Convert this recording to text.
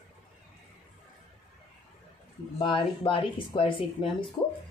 बारीक बारीक square shape में हम इसको।